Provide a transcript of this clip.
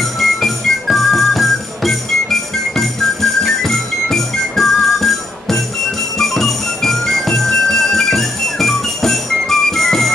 (no speech)